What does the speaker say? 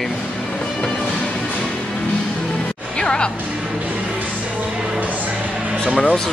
You're up. Someone else is.